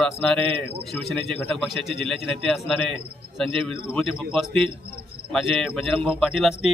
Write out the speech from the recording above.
असणारे शिवसेनेचे घटक पक्षाचे जिल्ह्याचे नेते असणारे संजय विभूते पप्पू असतील, माझे बजरंगभाऊ पाटील असतील.